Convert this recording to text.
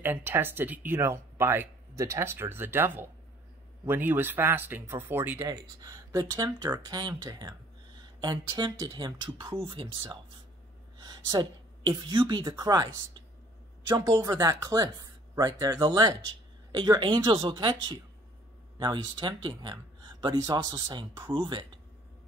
And tested, by the tester, the devil, when he was fasting for 40 days. The tempter came to him and tempted him to prove himself. Said, if you be the Christ, jump over that cliff right there, the ledge, and your angels will catch you. Now he's tempting him, but he's also saying, prove it.